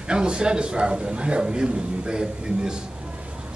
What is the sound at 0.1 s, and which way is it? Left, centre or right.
A man's voice, right.